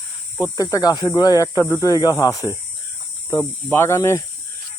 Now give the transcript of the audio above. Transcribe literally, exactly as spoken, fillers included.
প্রত্যেকটা গাছের গোড়ায় একটা দুটো এই গাছ আছে। তো বাগানে।